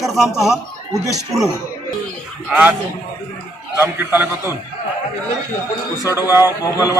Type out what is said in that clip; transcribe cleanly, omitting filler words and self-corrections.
आमचा हा उद्देश पूर्ण झाला. आज जामखेड तालुक्यातून पुसडगाव, गोगलवाडी.